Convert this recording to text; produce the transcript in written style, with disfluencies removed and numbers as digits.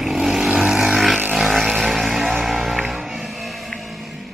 (no speech)